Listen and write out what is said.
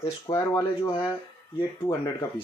Square वाले जो है ये 200 का पीस।